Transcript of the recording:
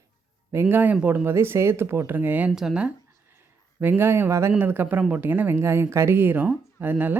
வெங்காயம் போடும்போதே சேர்த்து போட்டுருங்க. ஏன்னு சொன்னால் வெங்காயம் வதங்கினதுக்கப்புறம் போட்டிங்கன்னா வெங்காயம் கருகிரும். அதனால்.